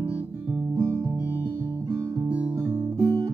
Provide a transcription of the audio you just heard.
(no speech)